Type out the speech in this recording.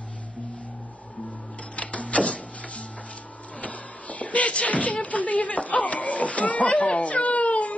Mitch, I can't believe it. Oh, Mitch, oh,